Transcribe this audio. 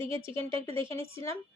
দিকে চিকেনটা একটু দেখে নিচ্ছিলাম।